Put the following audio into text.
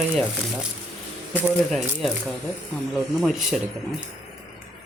Dry ആക്കണ്ട. ഇതുപോലെ dry ആക്കാതെ നമ്മളൊന്ന് മൊരിച്ചെടുക്കണേ.